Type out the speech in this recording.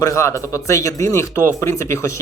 Бригада. Тобто це єдиний, хто, в принципі, хоч